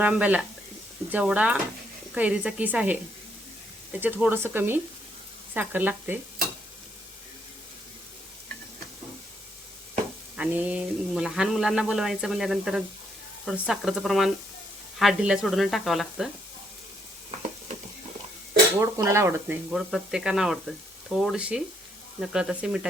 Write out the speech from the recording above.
आंब्याला जेवढा कैरीचा किस आहे त्याचे थोडंसं कमी साखर लागते. आणि लहान मुलांना बोलवायचं म्हणल्यानंतर थोडं साखरेचं प्रमाण हात ढिला सोडून टाकावं लागतं. गोड कोणाला आवडत नाही, गोड प्रत्येकांना आवडतं. थोडीशी नकळत असे मिठा.